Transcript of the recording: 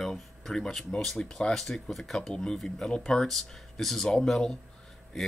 Pretty much mostly plastic with a couple moving metal parts. This is all metal.